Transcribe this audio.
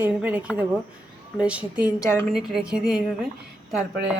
এইভাবে রেখে দেবো, বেশ 3-4 মিনিট রেখে দিই এইভাবে, তারপরে।